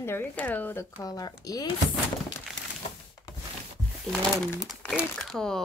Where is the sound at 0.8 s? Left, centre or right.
Left.